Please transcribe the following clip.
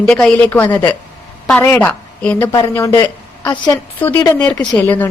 നിന്റെ കയ്യിലേക്ക് വന്നത്? പറയടാ എന്ന് പറഞ്ഞുകൊണ്ട് അച്ഛൻ സുധിയുടെ നേർക്ക് ചെല്ലുന്നുണ്ട്.